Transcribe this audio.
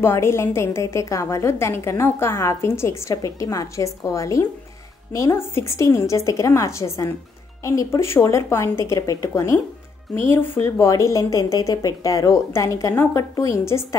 Body length ఎంతైతే కావాలో దానికన్నా ఒక half inch extra పెట్టి మార్చేసుకోవాలి. నేను 16 ఇంచెస్ దగ్గర మార్చేసాను. అండ్ ఇప్పుడు షోల్డర్ పాయింట్ దగ్గర పెట్టుకొని మీరు full body length ఎంతైతే పెట్టారో దానికన్నా ఒక 2 ఇంచెస్.